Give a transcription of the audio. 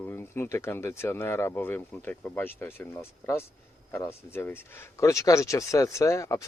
Вимкнути кондиціонер або вимкнути, як ви бачите, ось він у нас раз, раз з'явився. Коротше кажучи, все це абсолютно.